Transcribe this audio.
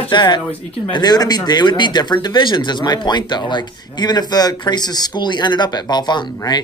That, and they would be different divisions. Is my point though. Like even if the Crasis Schoolie ended up at Bellefontaine, right?